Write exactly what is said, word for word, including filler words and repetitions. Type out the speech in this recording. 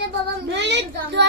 Babam böyle.